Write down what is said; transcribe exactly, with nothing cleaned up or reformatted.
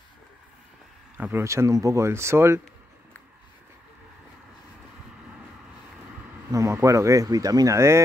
Aprovechando un poco del sol. No me acuerdo qué es, vitamina D.